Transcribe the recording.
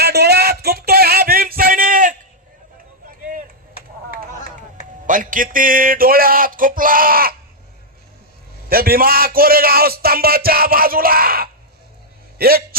डोळ्यात खुपतोय हा भीम सैनिक, पण किती डोळ्यात खुपला ते भीमा कोरेगाव स्तंभाच्या बाजूला एक.